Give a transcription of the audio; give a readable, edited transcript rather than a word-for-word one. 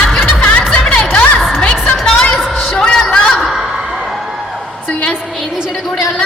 മാത്യുവിന്റെ fans എവിടെ? Girls, make some noise, show your love. So yes, ഏതിയുടെ കൂടെയുള്ള.